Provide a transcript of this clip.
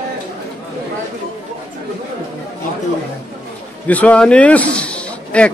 This one is egg.